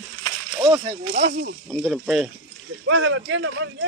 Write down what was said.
Oh, segurazo. Ándale pues. Después de la tienda más.